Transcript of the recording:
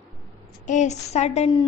A sudden.